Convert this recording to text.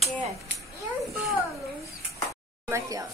Quem é? E os bolos? Aqui, ó.